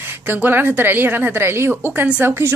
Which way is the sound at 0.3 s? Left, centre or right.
Right.